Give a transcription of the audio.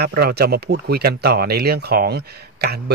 เราจะมาพูดคุยกันต่อในเรื่องของการ